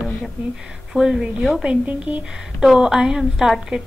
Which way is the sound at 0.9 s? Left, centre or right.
Centre.